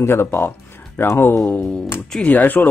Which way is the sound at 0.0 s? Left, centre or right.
Left.